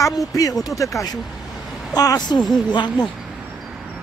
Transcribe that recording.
mu piẹn ototọ cashew. Wa sun uhunmwu agbọn.